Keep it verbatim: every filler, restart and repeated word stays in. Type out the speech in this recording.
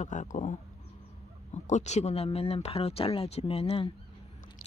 가고 꽃 지고 나면은 바로 잘라주면은.